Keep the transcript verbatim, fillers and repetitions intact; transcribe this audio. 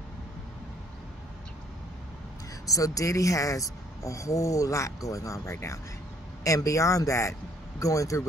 So Diddy has a whole lot going on right now. And beyond that, going through